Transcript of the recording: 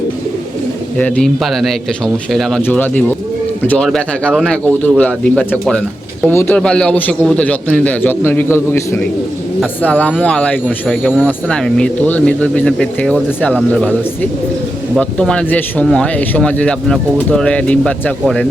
এটা ডিম পারে না, একটা সমস্যা। এটা আমার জোড়া দিব। জ্বর ব্যথার কারণে কবুতরগুলো ডিম বাচ্চা করে না। কবুতর পারলে অবশ্যই কবুতর যত্ন নিতে হয়, যত্নের বিকল্প কিছু নেই। আসসালামু আলাইকুম, সবাই কেমন আছেন? আমি মিতুল, মিতুল পিজন পেট থেকে বলতেছি। আলহামদুলিল্লাহ ভালো আছি। বর্তমানে যে সময়, এই সময় যদি আপনারা কবুতরে ডিম বাচ্চা করেন।